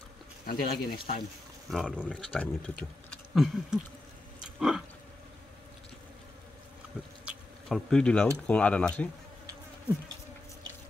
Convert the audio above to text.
Nanti lagi next time. Aduh, next time itu tuh. Kalau pergi di laut, kalau ada nasi.